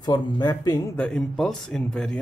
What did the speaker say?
For mapping the impulse invariant.